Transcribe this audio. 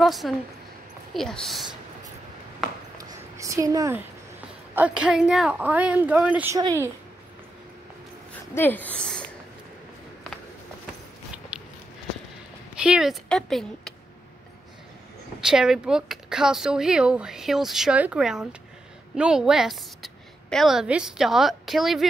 And yes, so you know. Okay, now I am going to show you this. Here is Epping, Cherrybrook, Castle Hill, Hills Showground, Norwest, Bella Vista, Kellyville.